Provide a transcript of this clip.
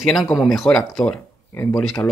Como mejor actor. En Boris Karloff.